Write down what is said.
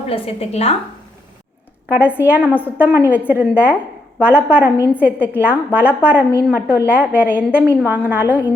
சேர்த்துக்கலாம். கடைசியாக நம்ம சுத்தம் பண்ணி வச்சுருந்த வளப்பாறை மீன் சேர்த்துக்கலாம். வளப்பாறை மீன் மட்டும் இல்லை, வேறு எந்த மீன் வாங்கினாலும்.